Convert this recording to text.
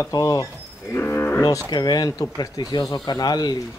A todos los que ven tu prestigioso canal y